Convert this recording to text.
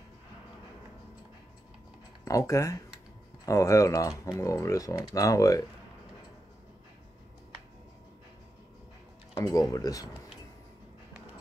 Okay. Oh, hell no. I'm going with this one. No, wait. I'm going with this one.